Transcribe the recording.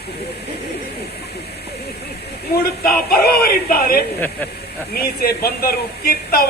ಮೂಡುತ್ತಾ ಬರುವವರಿದ್ದಾರೆ, ಮೀಸೆ ಬಂದರು ಕಿತ್ತ.